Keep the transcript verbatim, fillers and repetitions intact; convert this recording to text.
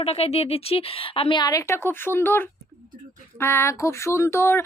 টাকায় দিয়ে দিচ্ছি। আমি আরেকটা খুব সুন্দর খুব সুন্দর।